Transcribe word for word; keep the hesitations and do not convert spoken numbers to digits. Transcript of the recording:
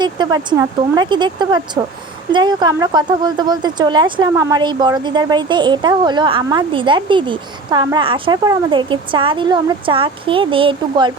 দেখতে পাচ্ছি না, তোমরা কি দেখতে পাচ্ছ? যাই হোক, আমরা কথা বলতে বলতে চলে আসলাম আমার এই বড় দিদার বাড়িতে। এটা হলো আমার দিদার দিদি। তো আমরা আসার পর আমাদেরকে চা দিল, আমরা চা খেয়ে দিয়ে একটু গল্প।